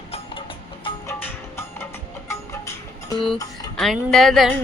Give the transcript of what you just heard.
అండదండ.